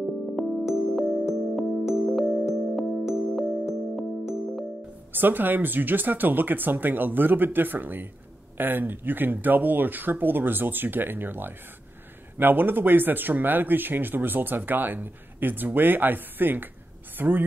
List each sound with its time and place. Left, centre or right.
0.4 s music: centre
5.1 s speech: right